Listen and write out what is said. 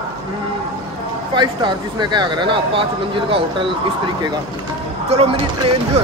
5 star जिसने क्या करा ना, 5 मंजिल का होटल इस तरीके का। चलो मेरी ट्रेन जो है।